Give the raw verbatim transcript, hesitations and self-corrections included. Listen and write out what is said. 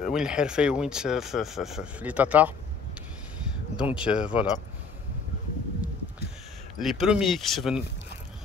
وين الحرفة وين في, في, في, في les Tatars. Donc voilà. Les premiers كسبن.